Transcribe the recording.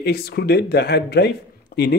Excluded the hard drive in.